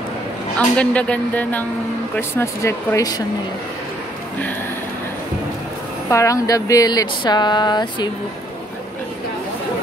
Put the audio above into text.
Ang ganda-ganda ng Christmas decoration nila. Parang The Village sa Cebu.